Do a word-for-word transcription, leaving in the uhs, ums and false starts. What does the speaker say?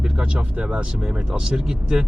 Birkaç hafta evvelsi Mehmet Asir gitti.